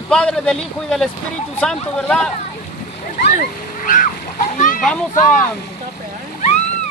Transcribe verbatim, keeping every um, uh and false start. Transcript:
Padre, del Hijo y del Espíritu Santo, ¿verdad? Y vamos a...